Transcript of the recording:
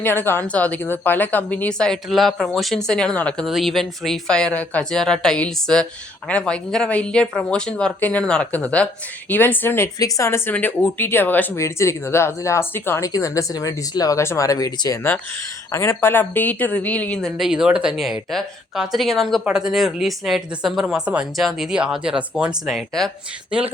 തന്നെയാണ് കാണാൻ സാധിക്കുന്നത്. പല കമ്പനീസായിട്ടുള്ള പ്രൊമോഷൻസ് തന്നെയാണ് നടക്കുന്നത്. Even free fire, Kajara tiles, അങ്ങനെ ഭയങ്കര വലിയ പ്രൊമോഷൻ വർക്ക് തന്നെയാണ് നടക്കുന്നത്. ഈവൻ സിനിമ നെറ്റ്ഫ്ലിക്സ് ആണ് സിനിമയുടെ OTT അവകാശം മേടിച്ചിരിക്കുന്നത്. അത് ലാസ്റ്റ് കാണിക്കുന്നുണ്ട് സിനിമയുടെ ഡിജിറ്റൽ അവകാശം ആരാ മേടിച്ചതെന്ന്. അങ്ങനെ പല അപ്ഡേറ്റ് റിവീൽ ചെയ്യുന്നുണ്ട്. ഇതോടെ തന്നെയായിട്ട് കാത്തിരിക്കാൻ നമുക്ക് പടത്തിന്റെ റിലീസിനായിട്ട് ഡിസംബർ മാസം 5-ാം തീയതി ആദ്യ റെസ്പോൺസിനായിട്ട്. നിങ്ങൾക്ക്.